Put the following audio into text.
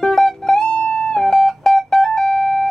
(no speech)